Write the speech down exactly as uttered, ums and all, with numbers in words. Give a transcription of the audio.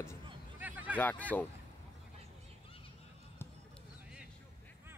Jackson.